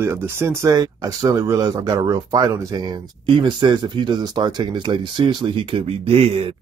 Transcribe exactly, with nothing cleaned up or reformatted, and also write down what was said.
Of the sensei, I suddenly realized I've got a real fight on his hands. He even says if he doesn't start taking this lady seriously, he could be dead.